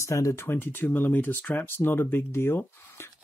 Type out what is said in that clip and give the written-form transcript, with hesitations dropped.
Standard 22mm straps, not a big deal.